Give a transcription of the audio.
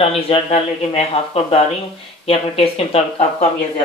Red डालने के मैं हाफ कप डाल रही हूँ, या अपने टेस्ट के मुताबिक आप कम या ज़्यादा।